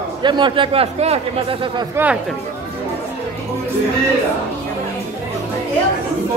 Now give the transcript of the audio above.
Quer mostrar com as costas? Mostrar só suas costas?